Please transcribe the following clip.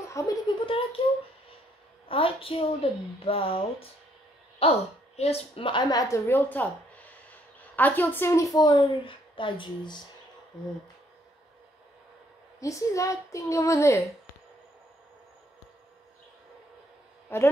How many people did I kill? I killed about... Oh, I'm at the real top. I killed 74 Daijus. Oh. You see that thing over there? I don't